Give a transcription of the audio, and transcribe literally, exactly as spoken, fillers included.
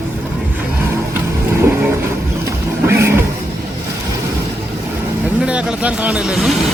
எங்கடையாக்களை தான் காணல இன்னும்.